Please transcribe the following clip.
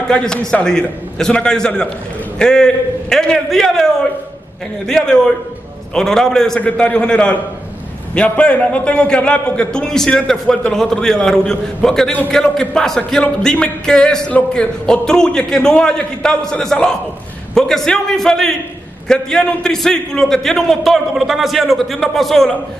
Calle sin salida. Es una calle sin salida. En el día de hoy, honorable secretario general, me apena, no tengo que hablar porque tuve un incidente fuerte los otros días en la reunión, porque digo, ¿qué es lo que pasa? Dime qué es lo que obstruye que no haya quitado ese desalojo. Porque si es un infeliz que tiene un triciclo, que tiene un motor, como lo están haciendo, que tiene una pasola,